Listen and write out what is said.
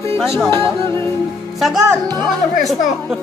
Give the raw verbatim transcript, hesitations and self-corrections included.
Mahal mo ako? Sagot! Ano resto?